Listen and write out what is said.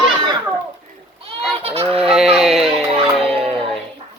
เอ้